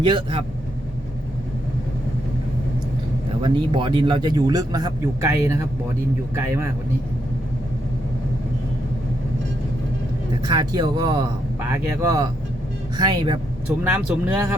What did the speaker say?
เยอะครับ แต่วันนี้บ่อดินเราจะอยู่ลึกนะครับ อยู่ไกลนะครับ บ่อดินอยู่ไกลมากวันนี้ แต่ค่าเที่ยวก็ป๋าแกก็ ให้แบบสมน้ำสมเนื้อครับ